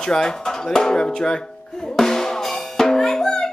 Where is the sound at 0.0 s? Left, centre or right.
Centre.